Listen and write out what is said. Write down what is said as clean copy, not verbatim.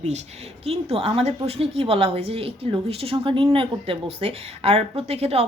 20। কিন্তু আমাদের প্রশ্নে কি বলা হয়েছে যে একটি লঘিষ্ঠ সংখ্যা নির্ণয় করতে বলছে, আর প্রত্যেক ক্ষেত্রে।